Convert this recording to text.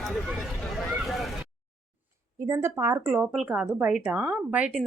ఇదంతా పార్క్ లోపల కాదు, బయట. బయట.